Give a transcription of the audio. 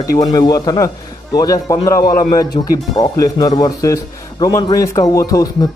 31 में हुआ था ना 2015 वाला मैच जो कि Brock Lesnar versus Roman Reigns का हुआ था, उसमें।